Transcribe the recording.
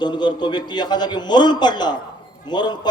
धनगर तो व्यक्ती एका जागी मरून पडला, मरून.